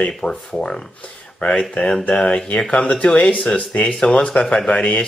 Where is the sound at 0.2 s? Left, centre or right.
Centre.